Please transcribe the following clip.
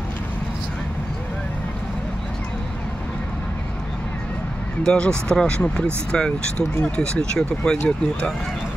Даже страшно представить, что будет, если что-то пойдет не так.